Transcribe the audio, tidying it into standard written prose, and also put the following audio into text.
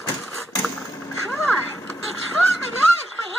4. It's 4 bananas for